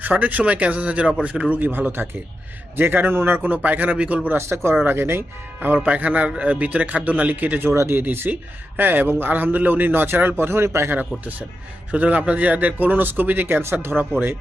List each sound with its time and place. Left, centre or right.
0.0 s a man's voice: right
3.4 s speech: right
4.3 s a man's voice: right
5.8 s speech: right
7.7 s speech: right
8.0 s a man's voice: right
10.9 s speech: right
13.9 s a man's voice: right